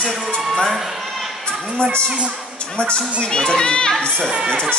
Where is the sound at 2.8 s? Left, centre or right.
Left.